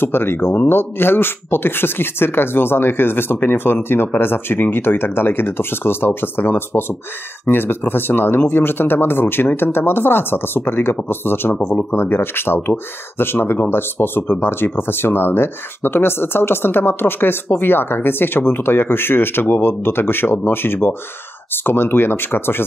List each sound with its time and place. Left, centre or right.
0.0 s speech: left